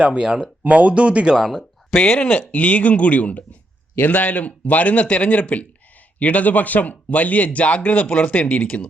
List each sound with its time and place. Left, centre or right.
0.0 s speech: right
0.6 s speech: right
1.4 s speech: centre
2.1 s a man's voice: left